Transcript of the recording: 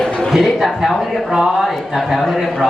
ทีนี้จัดแถวให้เรียบร้อยจัดแถวให้เรียบร้อย